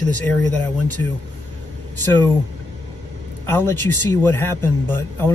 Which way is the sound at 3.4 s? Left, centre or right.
Centre.